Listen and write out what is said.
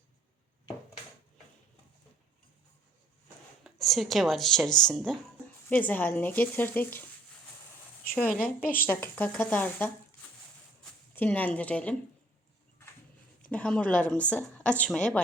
Sirke var içerisinde. Beze haline getirdik. Şöyle 5 dakika kadar da dinlendirelim. Ve hamurlarımızı açmaya başlayalım.